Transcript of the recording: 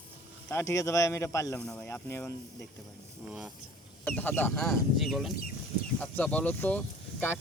তা ঠিক আছে ভাই, আমি এটা পারলাম না ভাই, আপনি এখন দেখতে পারেন। ও আচ্ছা। ধাঁধা, হ্যাঁ। জি বলেন। আচ্ছা বলো তো।